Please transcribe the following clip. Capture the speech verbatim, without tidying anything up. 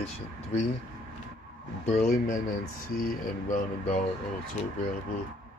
Three. Burlyman N C and Roundabout are also available.